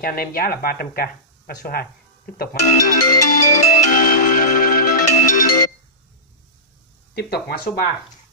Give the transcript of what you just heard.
Cho anh em giá là 300k. Mã số 2. Tiếp tục mã số 3.